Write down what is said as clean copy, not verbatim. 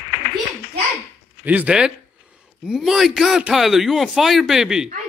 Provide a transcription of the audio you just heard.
He's dead. He's dead? My God, Tyler, you on fire, baby. I